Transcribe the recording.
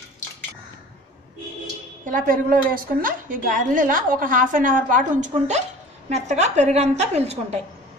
ఇలా పెరుగులో వేసుకున్న ఈ గారెలు ఇలా ఒక half an hour పాటు ఉంచుకుంటే మెత్తగా పెరుగంతా పీల్చుకుంటాయి.